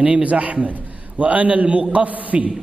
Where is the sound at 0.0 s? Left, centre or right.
Right.